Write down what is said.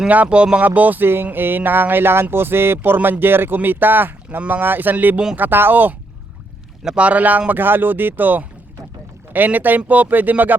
Nga po mga bossing, eh, nangangailangan po si Foreman Jerry Kumita ng mga 1,000 katao na para lang maghalo dito. Anytime po pwede mag